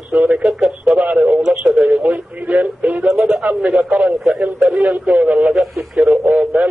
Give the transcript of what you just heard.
Kalsooni ka kasbadaane oo la shaqeeyo way diideen. Ciidamada amniga qaranka in daryeelkooda laga fikiro oo meel.